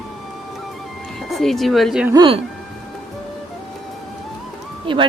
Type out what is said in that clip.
সুইটি বলছে হুম। এবার।